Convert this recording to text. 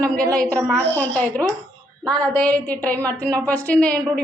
ನಮಗೆಲ್ಲ ಈ ಥರ ಮಾಡ್ಕೊತಾಯಿದ್ರು. ನಾನು ಅದೇ ರೀತಿ ಟ್ರೈ ಮಾಡ್ತೀನಿ. ನಾವು ಫಸ್ಟಿಂದ ಏನು ರೂಢಿ.